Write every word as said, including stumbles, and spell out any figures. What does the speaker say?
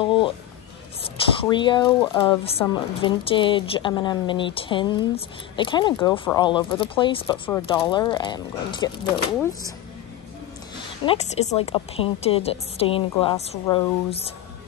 Trio of some vintage M and M mini tins. They kind of go for all over the place, but for a dollar, I am going to get those. Next is like a painted stained glass rose.